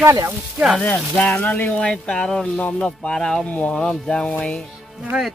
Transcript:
લે ઉચકા. અરે જાનલી હોય તારો નામનો પારા મોહરમ જા હોય. હવે.